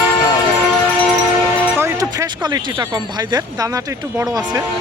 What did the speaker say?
তো একটু ফ্রেশ কোয়ালিটিটা কম ভাইদের, দানাটা একটু বড় আছে।